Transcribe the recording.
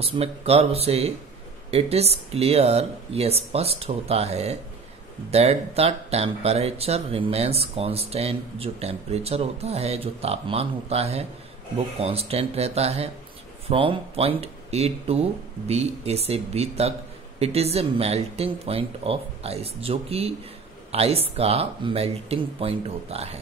उसमें कर्व से it is clear, ये स्पष्ट होता है, that the temperature remains constant, जो टेम्परेचर होता है, जो तापमान होता है, वो कांस्टेंट रहता है। From point A to B, A से बी तक, it is a melting point of ice, जो कि आइस का मेल्टिंग पॉइंट होता है।